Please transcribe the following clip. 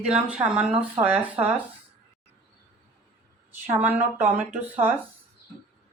দিলাম সামান্য soya sauce, সামান্য টমেটো সস।